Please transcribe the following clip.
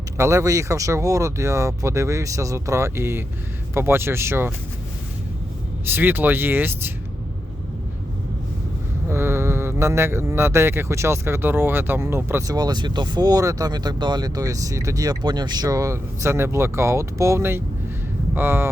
Але, виїхавши в город, я подивився з утра і побачив, що світло є. На деяких участках дороги там, ну, працювали світофори там і так далі. Тобто, і тоді я зрозумів, що це не блекаут повний, а